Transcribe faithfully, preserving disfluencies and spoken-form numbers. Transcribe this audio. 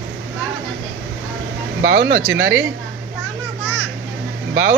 బాగున్నావు చిన్నారి? బాగు.